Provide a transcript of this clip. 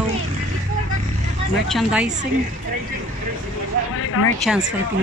Merchandising. Merchants Filipino.